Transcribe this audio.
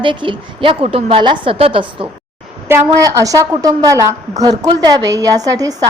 देखील या कुटुंबाला सतत असतो. त्यामुळे अशा कुटुंबाला घरकुल द्यावे यासाठी.